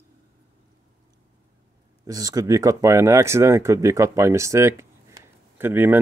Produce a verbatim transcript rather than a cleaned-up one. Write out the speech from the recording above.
This is, could be cut by an accident, it could be cut by mistake, could be many.